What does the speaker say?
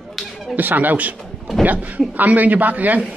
The Sandhouse. Yeah, I'm bringing you back again.